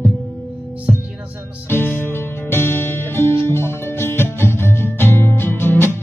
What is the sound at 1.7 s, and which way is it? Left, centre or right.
Music, left.